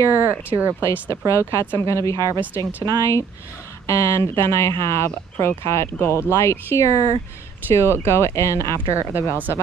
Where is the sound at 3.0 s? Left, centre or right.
Left.